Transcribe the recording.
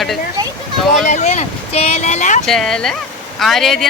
ചേല. ചേല ആരേതി?